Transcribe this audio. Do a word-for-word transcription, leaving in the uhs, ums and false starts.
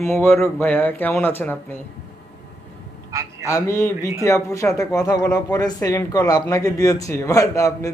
মোবারক ভাইয়া, কেমন আছেন আপনি? আমি বিথি আপুর সাথে কথা বলার পরে সেকেন্ড কল আপনাকে দিয়েছি, বাট আপনি।